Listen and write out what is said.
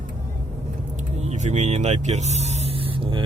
I wymienię najpierw.